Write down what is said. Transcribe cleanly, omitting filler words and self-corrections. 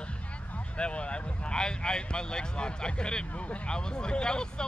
That was I was not. My legs locked. I couldn't move. I was like, that was so.